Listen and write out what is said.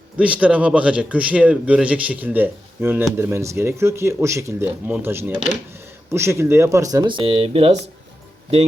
Dış tarafa bakacak, köşeye görecek şekilde yönlendirmeniz gerekiyor ki o şekilde montajını yapın. Bu şekilde yaparsanız biraz